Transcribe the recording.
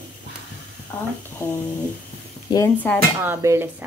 Okay, ಏನು ಸಾರು? ಬೇಳೆ ಸಾರು.